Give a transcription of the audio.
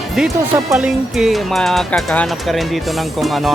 Dito sa palengke, makakahanap ka rin dito ng kung ano.